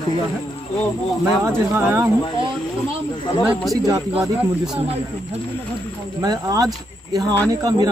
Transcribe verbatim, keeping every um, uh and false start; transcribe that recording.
हुआ है। मैं आज यहाँ आया हूँ, मैं किसी जातिवादी मुद्दे से नहीं आया। मैं आज यहाँ आने का मेरा।